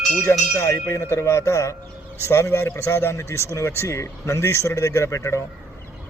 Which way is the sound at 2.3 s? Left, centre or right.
Left.